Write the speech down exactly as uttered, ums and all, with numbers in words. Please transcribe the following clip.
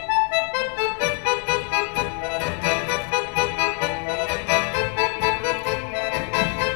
(no speech)